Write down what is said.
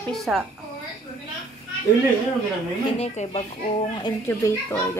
Pisa. Kini kay bag-ong incubator.